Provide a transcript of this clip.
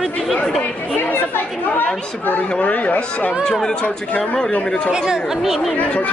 What did you do today? You supporting Hillary? I'm supporting Hillary, yes. Do you want me to talk to camera or do you want me to talk to you? Me. Talk to